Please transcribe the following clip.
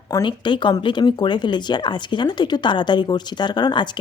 অনেকটাই কমপ্লিট আমি করে ফেলেছি। আর আজকে জানো তো একটু তাড়াতাড়ি করছি, তার কারণ আজকে।